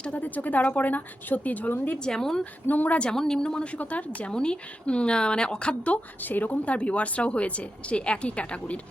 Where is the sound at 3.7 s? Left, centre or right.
Left.